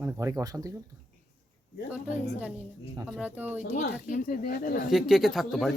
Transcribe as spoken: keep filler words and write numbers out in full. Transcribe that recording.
মানে ঘরে কি অশান্তি চলতো? ওটা জানি না, আমরা তো ওইদিকে থাকি। কে কে কে থাকতো বাড়িতে?